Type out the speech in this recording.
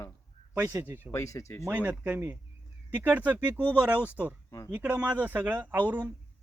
पैशाच्या हिशोबाने. पैशाच्या हिशोबाने. मेहनत कमी आहे. तिकडचं पीक उभं राहूस तोर इकडं माझं सगळं आवरून.